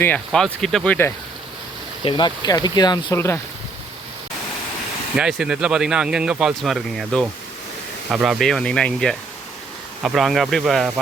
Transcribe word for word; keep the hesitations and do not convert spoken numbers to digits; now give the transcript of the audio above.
Falls கிட்ட போயிட்டு எதுனா கிடைக்குதான்னு சொல்கிறேன். காய்ஸ், இந்த இடத்துல பார்த்தீங்கன்னா அங்கங்கே ஃபால்ஸ் மாதிரி இருக்குங்க. அதோ அப்புறம் அப்படியே வந்தீங்கன்னா இங்கே, அப்புறம் அங்கே அப்படியே.